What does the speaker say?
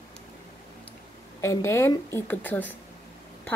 And then you could just